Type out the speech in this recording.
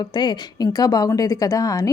ఇంకా బాగుండేది కదా అని.